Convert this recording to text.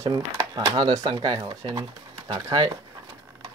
先把它的上盖先打开。